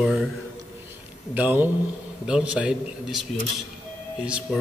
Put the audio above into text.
Downside this fuse is for.